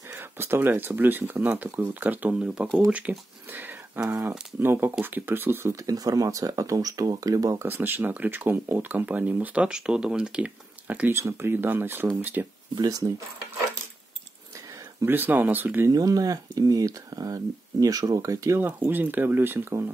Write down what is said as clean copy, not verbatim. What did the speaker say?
Поставляется блесенка на такой вот картонной упаковочке. На упаковке присутствует информация о том, что колебалка оснащена крючком от компании Mustad, что довольно-таки отлично при данной стоимости блесны. Блесна у нас удлиненная, имеет не широкое тело, узенькая блесенка у нас.